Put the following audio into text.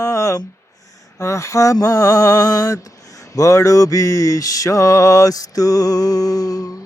আহমদ বড় বিশ্বস্ত।